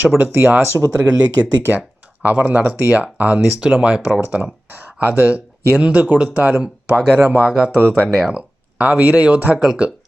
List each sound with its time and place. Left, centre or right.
0.2 s speech: right
0.8 s speech: right
2.2 s speech: right
7.9 s speech: centre
8.1 s speech: centre